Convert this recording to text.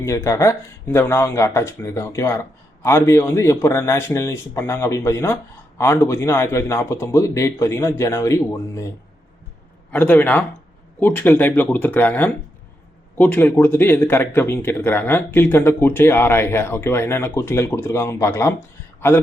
அப்படிங்கிறதுக்காக இந்த வினாவை இங்கே அட்டாச் பண்ணியிருக்காங்க. ஓகேவா? ஆர்பிஐ வந்து எப்போ நேஷனலைசேஷன் பண்ணாங்க அப்படின்னு பார்த்தீங்கன்னா ஆண்டு பார்த்தீங்கன்னா 1949, டேட் பார்த்தீங்கன்னா ஜனவரி 1. அடுத்த வினா கூற்றுகள் டைப்பில் கொடுத்துருக்குறாங்க. கூற்றுகள் கொடுத்துட்டு எது கரெக்ட் அப்படின்னு கேட்டிருக்கிறாங்க. கீழ்கண்ட கூற்றை ஆராய்க. ஓகேவா? என்னென்ன கூற்றுகள் கொடுத்துருக்காங்கன்னு பார்க்கலாம். அதற்கு